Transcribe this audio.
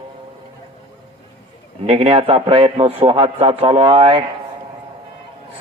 निघण्याचा प्रयत्न सुहासचा चालू आहे.